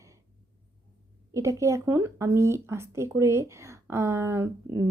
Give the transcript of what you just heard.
এটাকে এখন আমি আস্তে করে।